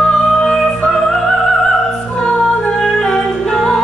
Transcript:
From squalor and